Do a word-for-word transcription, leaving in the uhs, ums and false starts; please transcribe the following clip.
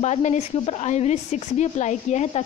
बाद मैंने इसके ऊपर आइवरी सिक्स भी अप्लाई किया है ताकि।